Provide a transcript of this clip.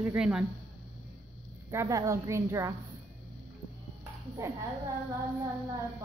There's a green one. Grab that little green giraffe.